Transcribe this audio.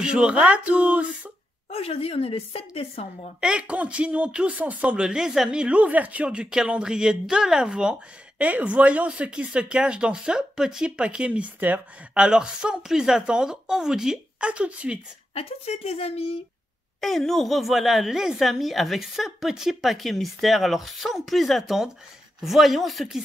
Bonjour à tous. Aujourd'hui, on est le 7 décembre. Et continuons tous ensemble, les amis, l'ouverture du calendrier de l'Avent et voyons ce qui se cache dans ce petit paquet mystère. Alors sans plus attendre, on vous dit à tout de suite. À tout de suite les amis. Et nous revoilà les amis avec ce petit paquet mystère. Alors sans plus attendre, voyons ce qui